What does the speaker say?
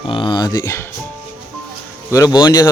అది గురు భోజనం చేసి.